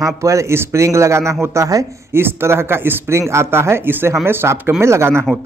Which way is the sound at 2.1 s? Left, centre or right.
Right.